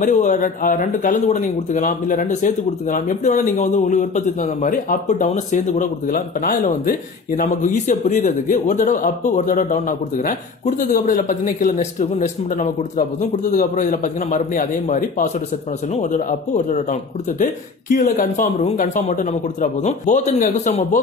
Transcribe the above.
மாதிரி ரெண்டு கலந்து கூட நீங்க கொடுத்துக்கலாம், இல்ல ரெண்டு சேர்த்து கொடுத்துக்கலாம். எப்படி வேணா நீங்க வந்து உங்களுக்கு விருப்பத்துக்கு தகுந்த மாதிரி அப் டவுன் சேர்த்து கூட கொடுத்துக்கலாம். இப்ப நான் இதுல வந்து நமக்கு ஈஸியா புரியுறதுக்கு ஒரு தடவை அப் ஒரு தடவை டவுன் நான் கொடுத்துக்கிறேன். கொடுத்ததுக்கு அப்புறம் இதுல பாத்தீங்கன்னா கீழே நெக்ஸ்ட் இருக்கும். நெக்ஸ்ட் மட்டும் நம்ம கொடுத்துட்டா போதும். கொடுத்ததுக்கு அப்புறம் இதுல பாத்தீங்கன்னா மறுபடியும் அதே மாதிரி பாஸ்வேர்டு செட் பண்ண சொல்லும். ஒரு தடவை அப் ஒரு தடவை டவுன் கொடுத்துட்டு கீழே கன்ஃபார்ம் இருக்கும். கன்ஃபார்ம் மட்டும் நம்ம கொடுத்துட்டா போதும். போத்னு கேட்கும். நம்ம.